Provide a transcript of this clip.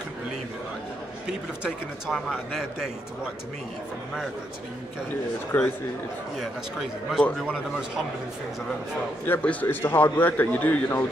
Couldn't believe it. Like, people have taken the time out of their day to write to me from America to the UK. Yeah, it's crazy. Yeah, that's crazy. Most probably one of the most humbling things I've ever felt. Yeah, but it's the hard work that you do, you know.